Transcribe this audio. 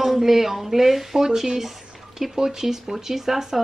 Anglais, anglais, pocis. Ki pocis, pocis sa.